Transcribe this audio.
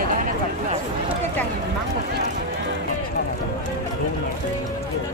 하나 갖고 왔어.